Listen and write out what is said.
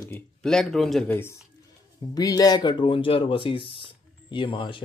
की। Black ड्रोंजर guys, black ड्रोंजर versus ये महाशय।